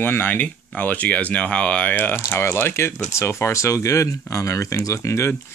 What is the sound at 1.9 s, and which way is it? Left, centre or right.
Speech, left.